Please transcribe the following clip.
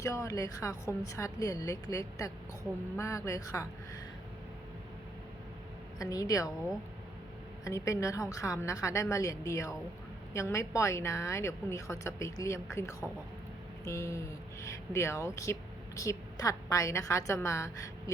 ยอดเลยค่ะ คมชัดเหรียญเล็กๆ แต่คมมากเลยค่ะ อันนี้เดี๋ยว อันนี้เป็นเนื้อทองคำนะคะ ได้มาเหรียญเดียว ยังไม่ปล่อยนะ เดี๋ยวพรุ่งนี้เขาจะไปเลี่ยมขึ้นคอ นี่ เดี๋ยวคลิปถัดไปนะคะ จะมา